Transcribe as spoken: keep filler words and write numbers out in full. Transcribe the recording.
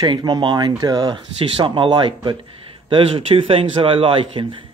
Change my mind, uh, see something I like. But those are two things that I like, and